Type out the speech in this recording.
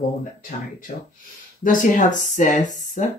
Woontijd. Dus je hebt 6.